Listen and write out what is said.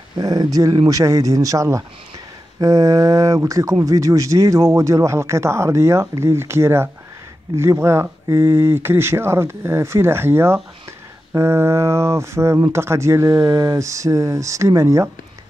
ديال المشاهدين ان شاء الله. قلت لكم فيديو جديد وهو ديال واحد القطعة أرضية للكراء، اللي بغى يكري شي أرض فلاحية في منطقة ديال السليمانية.